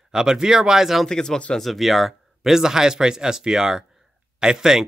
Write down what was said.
But VR-wise, I don't think it's the most expensive VR, but it is the highest priced SVR, I think.